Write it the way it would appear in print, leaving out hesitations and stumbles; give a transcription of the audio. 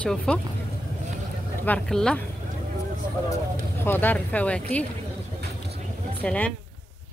شوفوا تبارك الله، خضار، الفواكه، يا سلام.